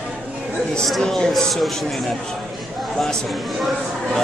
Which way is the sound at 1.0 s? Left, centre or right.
Centre.